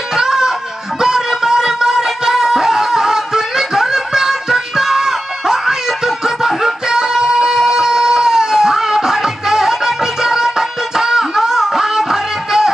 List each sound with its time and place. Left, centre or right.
0.1 s music: centre